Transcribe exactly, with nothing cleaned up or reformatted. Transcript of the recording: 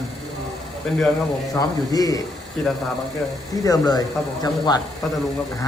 เป็นเดือนครับผม ซ้อมอยู่ที่ จิตอาสาบังเกอร์ ที่เดิมเลย ครับผม จังหวัด พัทลุงครับผม